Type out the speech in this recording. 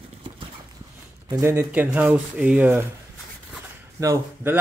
And then it can house a now the